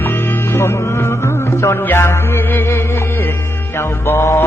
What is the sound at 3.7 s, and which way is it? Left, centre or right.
Music, left.